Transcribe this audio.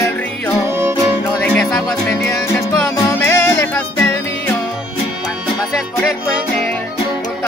El río, no dejes aguas pendientes como me dejaste el mío. Cuando pases por el puente, junto